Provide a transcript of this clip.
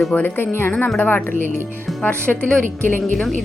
അതുപോലെ തന്നെയാണ് നമ്മുടെ വാട്ടർ ലില്ലി. വർഷത്തിലൊരിക്കലെങ്കിലും.